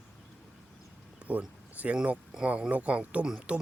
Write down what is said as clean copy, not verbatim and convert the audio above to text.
พู้น เสียงนกฮ้อง นกฮ้องตุ้มตุ้ม